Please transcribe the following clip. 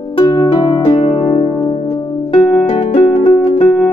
(no speech)